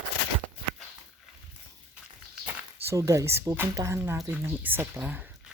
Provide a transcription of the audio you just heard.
So guys, pupuntahan natin yung isa pa.